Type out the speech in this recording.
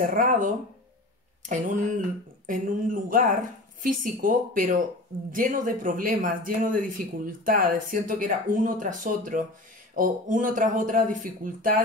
Encerrado en un lugar físico, pero lleno de problemas, lleno de dificultades. Siento que era uno tras otro, o uno tras otra dificultad.